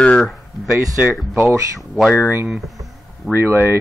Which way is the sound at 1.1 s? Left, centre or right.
Centre.